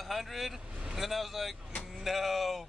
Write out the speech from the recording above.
100, and then I was like, no.